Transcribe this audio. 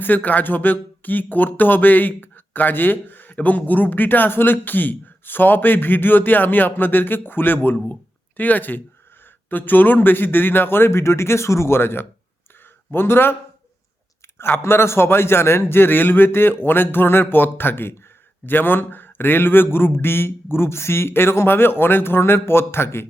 কাজ হবে, কি করতে হবে এই কাজে এবং গ্রুপ ডিটা আসলে কি, সব এই ভিডিওতে আমি আপনাদেরকে খুলে বলবো, ঠিক আছে? তো চলুন বেশি দেরি না করে ভিডিওটিকে শুরু করা যাক। বন্ধুরা, আপনারা সবাই জানেন যে রেলওয়েতে অনেক ধরনের পদ থাকে, যেমন railway group D, group C, এরকমভাবে অনেক ধরনের পদ থাকে।